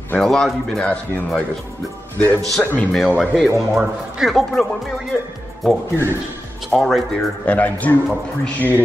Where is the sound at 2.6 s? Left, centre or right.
Left.